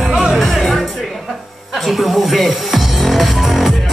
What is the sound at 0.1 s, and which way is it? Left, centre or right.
Music, right.